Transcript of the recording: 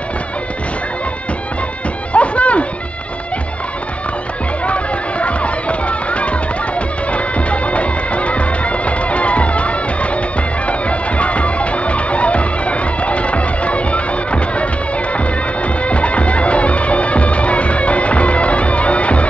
Osman!